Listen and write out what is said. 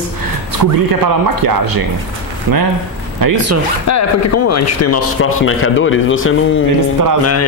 Descobri que é para maquiagem, né? É isso? É, porque como a gente tem nossos próprios maquiadores, você não... Eles trazem, né?